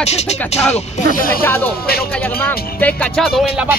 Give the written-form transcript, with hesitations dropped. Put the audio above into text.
Te he cachado. Te he cachado, pero Callaman, te he cachado en la.